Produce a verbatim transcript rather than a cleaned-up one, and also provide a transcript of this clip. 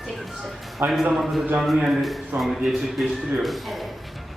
Çekilişi. Aynı zamanda da canlı yayında şu anda gerçekleştiriyoruz. Evet.